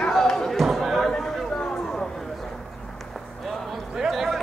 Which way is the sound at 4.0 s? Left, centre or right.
Centre.